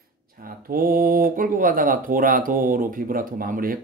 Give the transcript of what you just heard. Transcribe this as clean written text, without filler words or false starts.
자, 도 끌고 가다가 도라 도로 비브라토 마무리했고.